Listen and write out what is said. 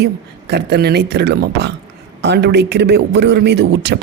கர்த்தர் நினைத்தருளும் அப்பா. ஆண்டவருடைய கிருபை ஒவ்வொருவர் மீது ஊற்ற.